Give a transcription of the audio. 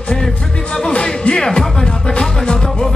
And 50 levels deep. Yeah. Coming out the.